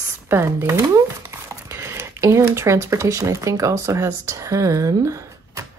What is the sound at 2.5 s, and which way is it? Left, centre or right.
Speech, right.